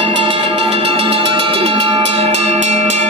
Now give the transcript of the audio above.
(no speech)